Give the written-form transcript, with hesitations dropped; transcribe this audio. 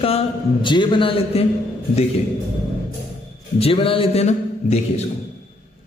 का जे बना लेते हैं, देखिए जे बना लेते हैं ना, देखिए इसको।